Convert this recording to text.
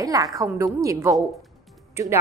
Là không đúng nhiệm vụ. Trước đó.